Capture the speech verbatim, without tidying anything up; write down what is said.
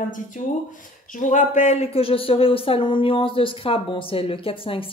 Un petit tour. Je vous rappelle que je serai au salon Nuance de Scrap. Bon, c'est le quatre, cinq,